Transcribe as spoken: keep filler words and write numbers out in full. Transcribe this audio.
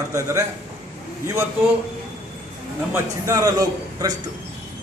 ಮಾಡ್ತಾ ಇದ್ದಾರೆ. ಇವತ್ತು ನಮ್ಮ ಚಿನ್ನಾರ ಲೋಕ್ ಟ್ರಸ್ಟ್.